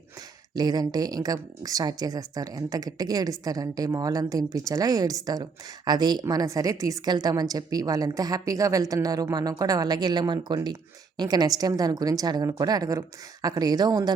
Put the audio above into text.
లేదంటే ఇంకా స్టార్ట్ చేసేస్తారు. ఎంత గట్టిగా ఏడుస్తారంటే మాల్ అంతా వినిపించేలా ఏడుస్తారు. అదే మనం సరే తీసుకెళ్తామని చెప్పి వాళ్ళు ఎంత హ్యాపీగా వెళ్తున్నారు, మనం కూడా అలాగే వెళ్ళామనుకోండి, ఇంకా నెక్స్ట్ టైం దాని గురించి అడగను కూడా అడగరు. అక్కడ ఏదో ఉందని.